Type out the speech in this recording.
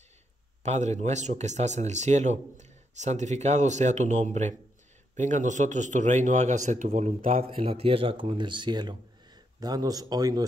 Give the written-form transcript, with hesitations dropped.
Padre nuestro que estás en el cielo, santificado sea tu nombre. Venga a nosotros tu reino, hágase tu voluntad en la tierra como en el cielo. Danos hoy nuestro